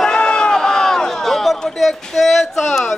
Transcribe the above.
झोपडपट्टी एकतेचा.